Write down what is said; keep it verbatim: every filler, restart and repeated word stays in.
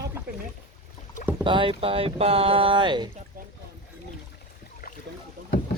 ไปไปไป